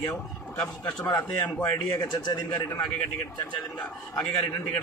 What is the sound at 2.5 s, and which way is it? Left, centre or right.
Speech, left.